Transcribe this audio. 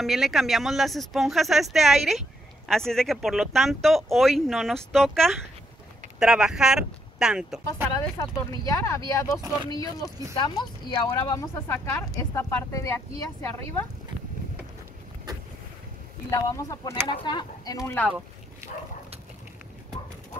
También le cambiamos las esponjas a este aire, así es de que por lo tanto hoy no nos toca trabajar tanto. Pasar a desatornillar, había dos tornillos, los quitamos y ahora vamos a sacar esta parte de aquí hacia arriba y la vamos a poner acá en un lado.